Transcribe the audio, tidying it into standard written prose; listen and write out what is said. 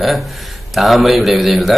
தாமரையுடைய விதைகள் தான்.